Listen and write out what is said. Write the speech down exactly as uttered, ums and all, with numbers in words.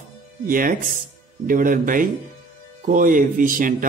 X divided by coefficient.